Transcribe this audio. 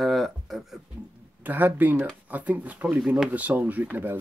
There had been, I think there's probably been other songs written about